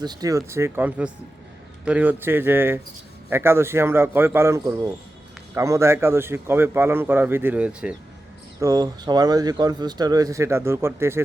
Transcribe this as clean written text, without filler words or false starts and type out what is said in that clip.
সৃষ্টি হচ্ছে, কনফিউজ তৈরি হচ্ছে যে একাদশী আমরা কবে পালন করব, কামদা একাদশী কবে পালন করার বিধি রয়েছে। তো সবার মাঝে যে কনফিউজটা রয়েছে সেটা দূর করতে এসে।